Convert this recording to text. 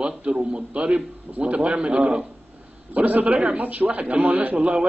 متوتر ومضطرب وانت بتعمل إجراء، ولسه تراجع ماتش واحد. يا عم الناس والله.